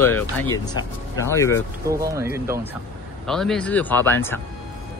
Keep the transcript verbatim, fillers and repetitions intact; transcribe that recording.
对，有攀岩场，然后有个多功能运动场，然后那边是滑板场。